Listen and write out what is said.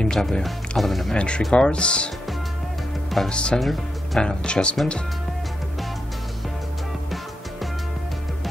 BMW aluminum entry cards, extender, manual adjustment.